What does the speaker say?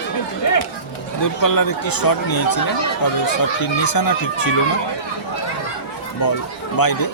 দূরপাল্লার একটি শট নিয়েছিলেন, তবে শটটির নিশানা ঠিক ছিল না, বল বাইরে।